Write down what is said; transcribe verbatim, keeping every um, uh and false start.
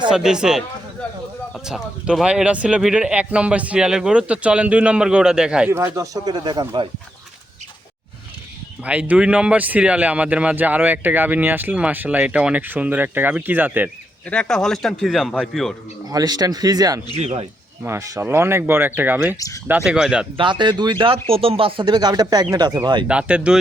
বাচ্চা দিছে। আচ্ছা, তো ভাই এটা ছিল ভিডিওর এক নম্বর সিরিয়ালের গরু। তো চলেন দুই নম্বর গরুটা দেখাই। জি ভাই, দর্শকের দেখান ভাই। ভাই দুই নম্বর সিরিয়ালে আমাদের মাঝে আরো একটা গাভী নিয়ে আসলেন, মাশাআল্লাহ এটা অনেক সুন্দর একটা গাভী। কি জাতের? এটা একটা হলস্টাইন ফ্রিজিয়ান ভাই, পিওর হলস্টাইন ফ্রিজিয়ান। জি ভাই। মাশাআল্লাহ অনেক বড় একটা গাভী। দাঁতে কয় দাঁত? দাঁতে দুই দাঁত, প্রথম বাচ্চা দিবে, গাভীটা প্রেগনেন্ট আছে ভাই। দাঁতে দুই।